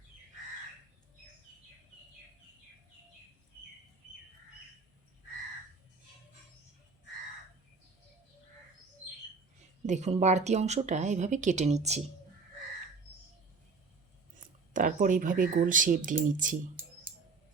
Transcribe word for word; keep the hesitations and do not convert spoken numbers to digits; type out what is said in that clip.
দেখুন, বাড়তি অংশটা এভাবে কেটে নিচ্ছি। তারপর এইভাবে গোল শেপ দিয়ে নিচ্ছি।